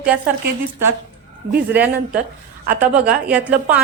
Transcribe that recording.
त्यासारखे दिसतात भिजल्यानंतर. आता बघा, यातलं पाणी.